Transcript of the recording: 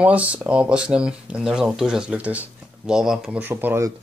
O paskutiniam, nežinau, tuščias lygtais. Lova, pamiršau parodyt.